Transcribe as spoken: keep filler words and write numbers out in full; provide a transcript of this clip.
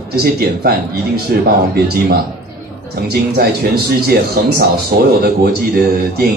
这些典范一定是《霸王别姬》嘛，曾经在全世界横扫所有的国际的电影。